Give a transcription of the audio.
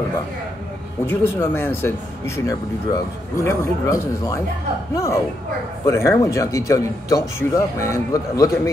About? Would you listen to a man that said you should never do drugs? Who never did drugs in his life? No. But a heroin junkie tell you don't shoot up, man. Look at me.